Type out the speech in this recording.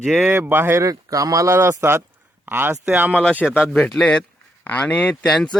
जे बाहेर कामाला असतात, आज ते आम्हाला शेतात भेटलेत आणि त्यांचं.